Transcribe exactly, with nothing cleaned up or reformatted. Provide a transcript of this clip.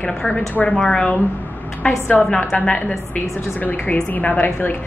An apartment tour tomorrow. I still have not done that in this space, which is really crazy now that I feel like